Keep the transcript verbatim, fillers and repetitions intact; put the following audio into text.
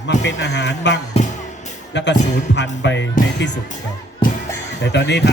มาเป็นอาหารบ้าง แล้วก็สูญพันธุ์ไปในที่สุดครับ แต่ตอนนี้ทาง